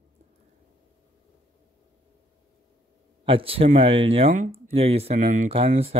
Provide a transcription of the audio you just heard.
아침알령, 여기서는 간사.